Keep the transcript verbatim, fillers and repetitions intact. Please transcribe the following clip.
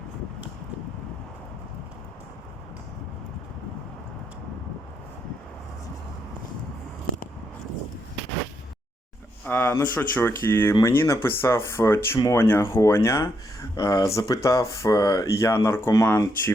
А, ну що, чуваки, мені написав е, Чмоня Гоня, е, запитав, е, я наркоман чи.